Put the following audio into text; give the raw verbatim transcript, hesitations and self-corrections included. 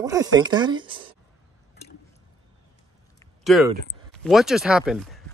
What I think that is? Dude, what just happened?